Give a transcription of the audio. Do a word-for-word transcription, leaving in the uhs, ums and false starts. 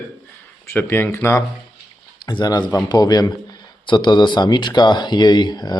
Przepiękna. Zaraz Wam powiem, co to za samiczka. Jej